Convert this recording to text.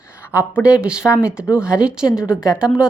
అప్పుడే విశ్వామిత్రుడు హరిశ్చంద్రుడు గతంలో